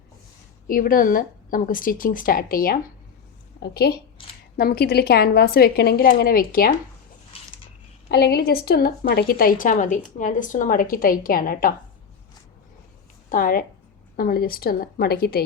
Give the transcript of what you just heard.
ഇവിടെ നിന്ന് നമുക്ക് സ്റ്റിച്ചിങ് സ്റ്റാർട്ട് ചെയ്യാം. ഓക്കെ, നമുക്കിതിൽ ക്യാൻവാസ് വെക്കണമെങ്കിൽ അങ്ങനെ വെക്കാം, അല്ലെങ്കിൽ ജസ്റ്റ് ഒന്ന് മടക്കി തയ്ച്ചാൽ മതി. ഞാൻ ജസ്റ്റ് ഒന്ന് മടക്കി തയ്ക്കുകയാണ് കേട്ടോ. താഴെ നമ്മൾ ജസ്റ്റ് ഒന്ന് മടക്കി.